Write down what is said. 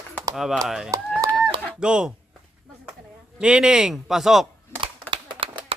Bye-bye. Go. Nining, pasok.